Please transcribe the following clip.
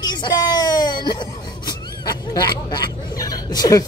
Pakistan!